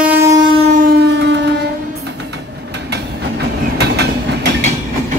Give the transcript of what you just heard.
(no speech)